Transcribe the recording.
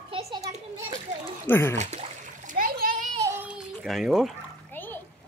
Quem chegar primeiro ganha. Ganhei! Ganhou? Ganhei.